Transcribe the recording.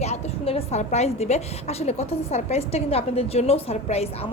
এত সুন্দর একটা সারপ্রাইজ দিবে। আসলে কথা হচ্ছে সারপ্রাইজটা কিন্তু আপনাদের জন্যও সারপ্রাইজ।